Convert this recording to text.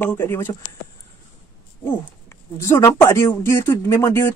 Bahu kat dia macam, oh. So nampak dia tu memang dia.